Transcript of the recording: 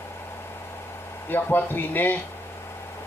Yakuba twine.